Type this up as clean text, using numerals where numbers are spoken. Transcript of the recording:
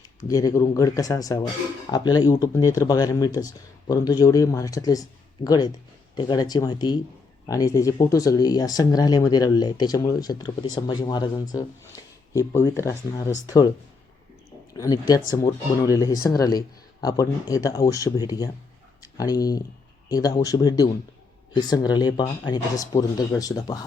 जेणेकरून गड कसा असावा आपल्याला यूट्यूबमध्ये तर बघायला मिळतंच, परंतु जेवढे महाराष्ट्रातले गड आहेत त्या गडाची माहिती आणि त्याचे फोटो सगळे या संग्रहालयामध्ये लावलेले आहेत. त्याच्यामुळं छत्रपती संभाजी महाराजांचं हे पवित्र असणारं स्थळ आणि त्याच समोर बनवलेलं हे संग्रहालय आपण एकदा अवश्य भेट घ्या आणि एकदा अवश्य भेट देऊन हे संग्रहालय पहा आणि तसंच पुरंदरगडसुद्धा पहा.